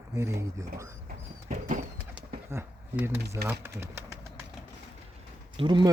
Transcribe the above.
Nereye gidiyor bak. Heh, yerinizde aferin. Durum böyle.